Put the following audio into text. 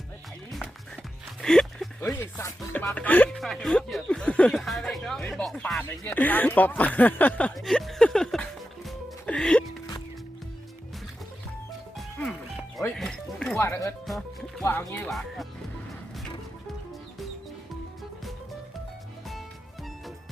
เฮ้ยไอสัตว์มันจะมาไปไกลเหี้ย เฮ้ยเบาะปาดไอ้เหี้ย ป๊อป เฮ้ยกูว่านะเอิร์ธ ว่าเอางี้ดีกว่า